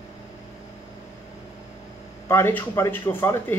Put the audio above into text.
Parede com parede que eu falo é terreno.